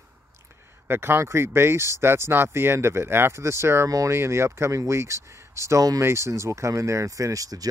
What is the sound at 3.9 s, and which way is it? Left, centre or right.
Speech, right.